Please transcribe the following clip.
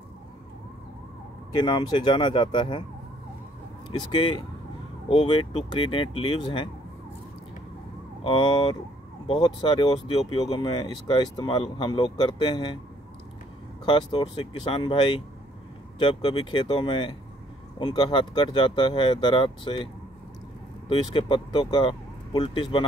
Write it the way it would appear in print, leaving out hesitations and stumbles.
के नाम से जाना जाता है। इसके ओवेट टू क्रीनेट लीव्स हैं और बहुत सारे औषधीय उपयोगों में इसका इस्तेमाल हम लोग करते हैं। ख़ास तौर से किसान भाई जब कभी खेतों में उनका हाथ कट जाता है दरात से, तो इसके पत्तों का पुलटिस बना।